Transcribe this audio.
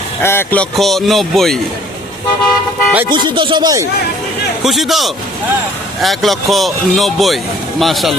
1,90,000। ভাই খুশি তো সবাই? খুশি তো? 1,90,000, মাশাআল্লাহ।